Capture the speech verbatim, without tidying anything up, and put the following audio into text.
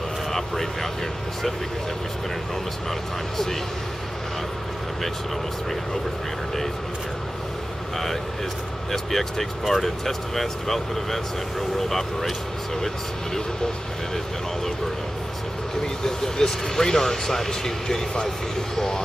Uh, operating out here in the Pacific is that we spent an enormous amount of time at sea. Uh, I mentioned almost three hundred, over three hundred days one year. Uh, as S P X takes part in test events, development events, and real-world operations, so it's maneuverable, and it has been all over uh, the Pacific. Give me the, the, this radar inside is huge, eighty-five feet across.